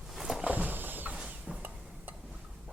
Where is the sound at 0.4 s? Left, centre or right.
Right.